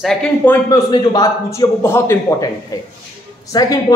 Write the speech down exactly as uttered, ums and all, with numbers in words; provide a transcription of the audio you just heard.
Second point में उसने जो बात पूछी है वो बहुत इंपॉर्टेंट है। सेकंड।